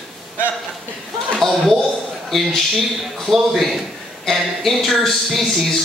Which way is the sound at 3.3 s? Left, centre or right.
Centre.